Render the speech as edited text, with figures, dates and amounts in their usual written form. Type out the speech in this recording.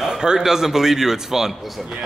Hurt doesn't believe you, it's fun. Listen.